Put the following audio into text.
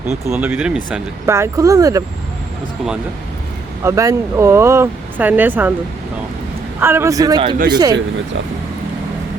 Bunu kullanabilir miyiz sence? Ben kullanırım. Nasıl kullanacağız? Aa, ben o sen ne sandın? Tamam. Bir Araba sürmek gibi detaylı da bir şey. gösterelim etrafını.